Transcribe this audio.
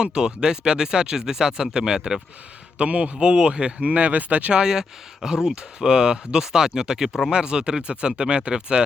Десь 50-60 см. Тому вологи не вистачає. Ґрунт достатньо таки промерзлий, 30 см це.